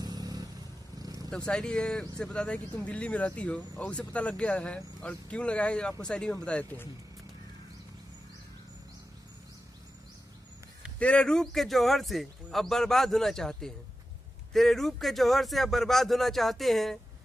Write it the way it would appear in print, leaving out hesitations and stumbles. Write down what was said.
तब शायरी ये से बताता है कि तुम दिल्ली में रहती हो और उसे पता लग गया है, और क्यों लगा है आपको शायरी में बता देते हैं। तेरे रूप के जौहर से अब बर्बाद होना चाहते हैं, तेरे रूप के जौहर से अब बर्बाद होना चाहते हैं।